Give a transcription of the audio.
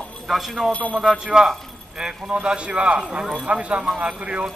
山車のお友達は、この山車は神様が来るよ。